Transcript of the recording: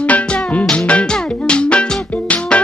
రాధమ్మ చేతుల్లో.